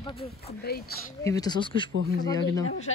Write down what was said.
Wie wird das ausgesprochen? Ja, genau.